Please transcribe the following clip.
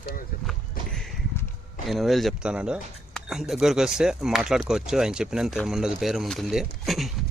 80,000 చెప్తున్నాడు. దగ్గరకు వస్తే మాట్లాడుకోవచ్చు. ఆయన చెప్పినంత ఏముండదు, బేరం ఉంటుంది.